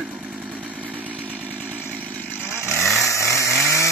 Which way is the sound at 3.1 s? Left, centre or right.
Left.